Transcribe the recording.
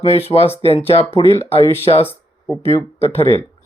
आत्मविश्वास त्यांच्या पुढील आयुष्यास उपयुक्त ठरेल.